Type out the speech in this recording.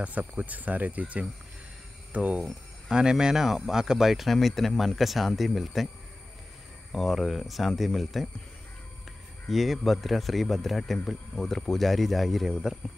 सब कुछ सारे चीज़ें। तो आने में ना आकर बैठने में इतने मन का शांति मिलते हैं और शांति मिलते हैं। ये भद्रा श्री भद्रा टेम्पल, उधर पुजारी जा ही रहे उधर।